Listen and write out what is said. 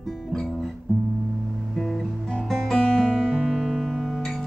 (no speech)